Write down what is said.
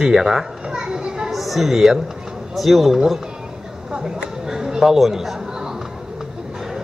Сера, селен, теллур, полоний.